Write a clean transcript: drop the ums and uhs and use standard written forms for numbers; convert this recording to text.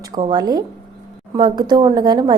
మగ్గుతూ ఉండగానే.